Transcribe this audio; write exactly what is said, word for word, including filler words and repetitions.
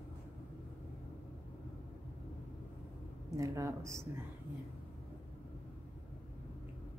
Nalaos na. Yan.